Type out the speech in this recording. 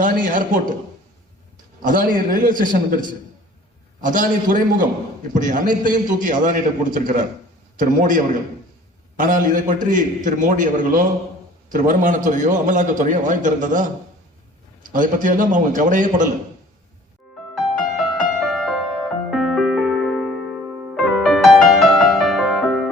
Adani airport, Adani railway station வந்துருச்சு, அதானி துறைமுகம், இப்படி அனைத்தையும் தூக்கி அதானியிடம் கொடுத்திருக்கிறார் திரு மோடி அவர்கள். ஆனால் இதை பற்றி திரு மோடி அவர்களோ திரு வருமானத்துறையோ அமலாக்கத்துறையோ வாய் திறந்ததா? அதை பற்றியெல்லாம் அவங்க கவலையே படலை.